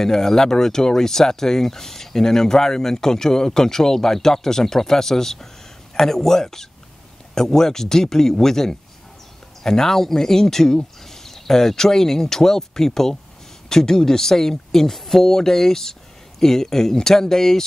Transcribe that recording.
In a laboratory setting, in an environment controlled by doctors and professors, and it works. It works deeply within. And now I'm into training 12 people to do the same in 4 days, in 10 days.